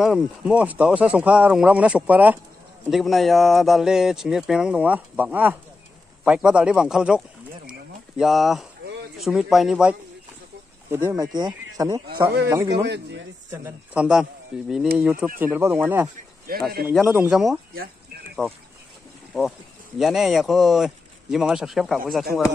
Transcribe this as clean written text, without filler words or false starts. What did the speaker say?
Mo, da·osa songka Rongramona sokbara. Indakgipina ia dal·e chingni ripengrang donga. Bang·a. Bike-ba dal·e bang·kaljok. Ia Sumit baini bike. Ede maike sani? Nangni bimung? Chandan. Chandan. Bini YouTube channel-ba donga ne. Iano dongjamo? Ya. Oh. Oh, iane iako jemangan subscribe ka·kuja.